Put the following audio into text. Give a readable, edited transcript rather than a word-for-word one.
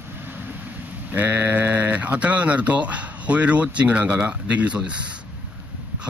暖かくなるとホエールウォッチングなんかができるそうです。